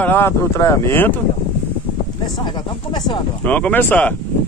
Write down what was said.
O traiamento. Começar, já estamos começando, ó. Vamos começar.